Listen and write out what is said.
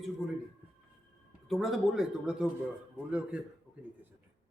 কিছু বলিনি। তোমরা তো বললে ওকে নিতে যেতে।